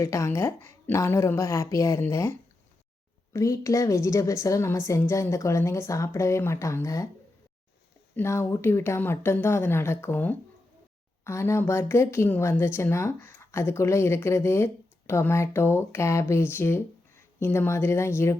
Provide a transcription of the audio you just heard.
சொல்லிட்டாங்க. நானும் ரொம்ப ஹாப்பியாக இருந்தேன். வீட்டில் வெஜிடபிள்ஸ் எல்லாம் நம்ம செஞ்சால் இந்த குழந்தைங்க சாப்பிடவே மாட்டாங்க. நான் ஊட்டி விட்டால் மட்டும்தான் அது நடக்கும். ஆனால் பர்கர் கிங் வந்துச்சுன்னா அதுக்குள்ளே இருக்கிறதே டொமேட்டோ, கேபேஜு இந்த மாதிரி தான் இருக்கும்.